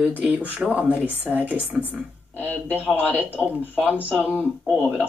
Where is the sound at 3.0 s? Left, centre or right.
Right.